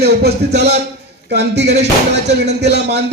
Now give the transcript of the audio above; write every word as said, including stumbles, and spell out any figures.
उपस्थित झालात. क्रांती गणेश मंडळाच्या विनंतीला मान.